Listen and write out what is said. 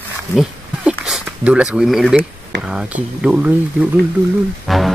Ini. Dulas ko email be. Ragi, dul, dul, dul, dul.